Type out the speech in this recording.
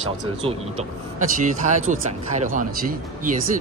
小折做移动。那其实它在做展开的话呢，其实也是。